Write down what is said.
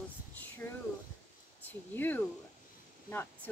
True to you, not to